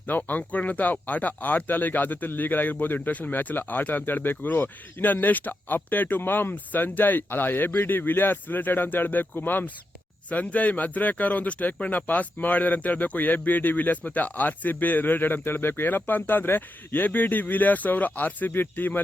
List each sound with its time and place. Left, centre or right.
0.2 s speech: left